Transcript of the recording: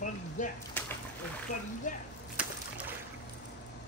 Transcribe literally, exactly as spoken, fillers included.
Funny that. And funny that.